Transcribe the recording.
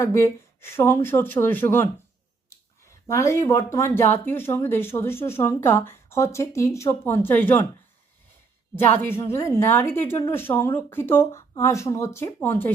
থাকবে সংসদ সদস্যগণ। বাংলাদেশের বর্তমান জাতীয় সংসদের সদস্য সংখ্যা হচ্ছে 350 জন। জাতীয় সংসদে নারীদের জন্য সংরক্ষিত আসন হচ্ছে 50।